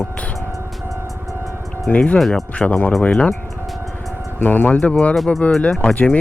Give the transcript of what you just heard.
Ne güzel yapmış adam arabayı lan. Normalde bu araba böyle acemi.